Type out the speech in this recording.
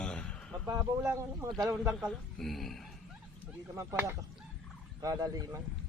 Mababaw lang, ano, mga dalawang dangkal lang. Hindi naman pala kalaliman.